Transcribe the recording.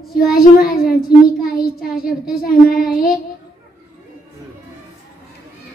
शिवाजी महाराजांची मी काही चार शब्द सांगणार आहे.